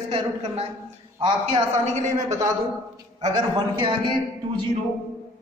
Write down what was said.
Square root करना है। आपकी आसानी के लिए मैं बता दूं, अगर 1 के आगे 2 0।